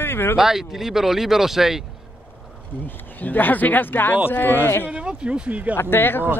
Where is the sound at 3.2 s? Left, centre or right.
Left.